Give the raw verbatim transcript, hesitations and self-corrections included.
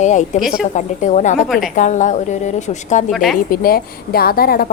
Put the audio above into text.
Items ഒക്കെ കണ്ടിട്ട് ഓൻ അതൊക്കെ എടുക്കാനുള്ള ഒരു ഒരു ഒരു ശുഷ്കാന്തി ഉണ്ടായി. പിന്നെ എന്റെ ആധാർ അവിടെ.